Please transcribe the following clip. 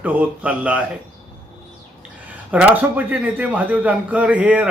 होत चाललं आहे. रासपचे नेते महादेव जानकर हे.